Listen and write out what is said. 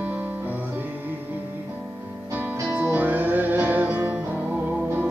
Body, and forevermore.